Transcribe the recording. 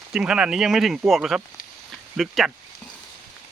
จิ้มขนาดนี้ยังไม่ถึงปวกเลยครับ ลึกจัด